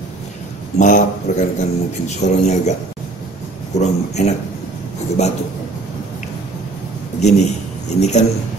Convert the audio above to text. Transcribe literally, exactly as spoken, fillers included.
Maaf rekan-rekan, mungkin suaranya agak kurang enak, agak batuk. Begini, ini kan.